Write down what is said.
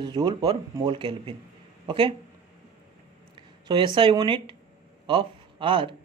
Joule per mole Kelvin. Okay, so SI unit of R.